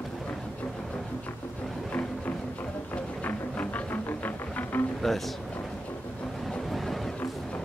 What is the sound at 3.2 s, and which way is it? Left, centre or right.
Music, left.